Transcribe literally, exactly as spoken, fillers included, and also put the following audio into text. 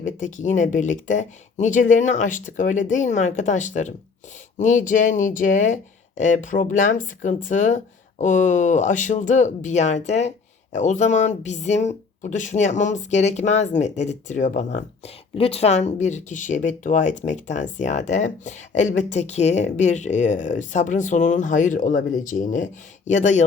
Elbette ki yine birlikte nicelerini aştık, öyle değil mi arkadaşlarım? Nice nice e, problem, sıkıntı o, aşıldı bir yerde. E, o zaman bizim burada şunu yapmamız gerekmez mi dedirtiyor bana. Lütfen bir kişiye beddua etmekten ziyade elbette ki bir e, sabrın sonunun hayır olabileceğini ya da.